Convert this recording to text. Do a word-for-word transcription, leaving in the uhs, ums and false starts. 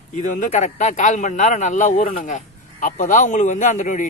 இது வந்து கரெக்டாக கால் மணி நேரம் நல்லா ஊறணுங்க. அப்பதான் உங்களுக்கு வந்து அதனுடைய